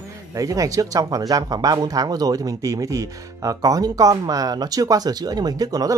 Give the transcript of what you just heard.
Đấy, chứ ngày trước trong khoảng thời gian khoảng 3-4 tháng vừa rồi thì mình tìm ấy thì có những con mà nó chưa qua sửa chữa nhưng mà hình thức của nó rất